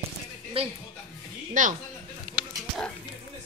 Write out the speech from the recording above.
Ven. Down.